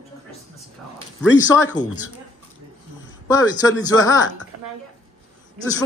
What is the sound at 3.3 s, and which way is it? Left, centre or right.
Speech, centre.